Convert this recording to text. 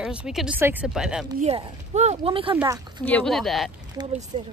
We could just like sit by them. Yeah. Well, when we come back from our Yeah, we'll do that. We'll be sitting.